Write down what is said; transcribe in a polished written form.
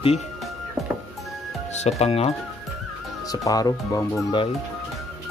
Setengah, separuh bawang bombay.